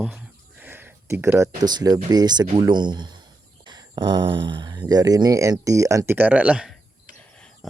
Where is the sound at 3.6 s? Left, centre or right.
Right.